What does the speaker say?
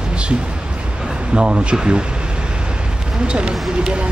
Sì. No, non c'è più. Non c'è modo di vedere.